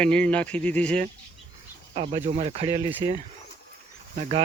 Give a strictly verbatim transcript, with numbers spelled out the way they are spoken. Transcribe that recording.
નીણ નાખી દીધી છે. આ બાજુ અમારે ખડેલી છે. ગાય.